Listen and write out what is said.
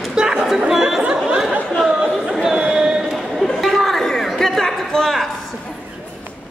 Back to class, let's go this way. Get out of here! Get back to class!